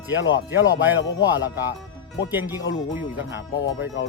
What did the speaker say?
เสียรอบเสียรอบไปแล้วบ่พอแล้วก็บ่เก่งจริงเอาลูกบ่อยู่อีกต่างหากบ่ว่าไปเกา